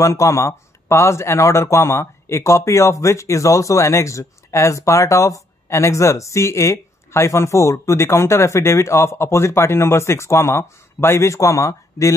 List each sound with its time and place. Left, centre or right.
0.0 s speech: left